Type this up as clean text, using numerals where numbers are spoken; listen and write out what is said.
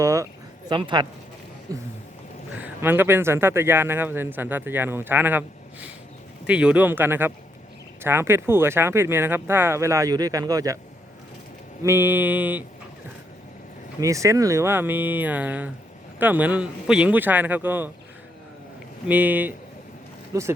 สัมผัส มันก็เป็นสัญชาตญาณนะครับเป็นสัญชาตญาณของช้างนะครับ ที่อยู่ร่วมกันนะครับ ช้างเพศผู้กับช้างเพศเมียนะครับ ถ้าเวลาอยู่ด้วยกันก็จะ มี เซนส์หรือว่ามี ก็เหมือนผู้หญิงผู้ชายนะครับ ก็ มี รู้สึก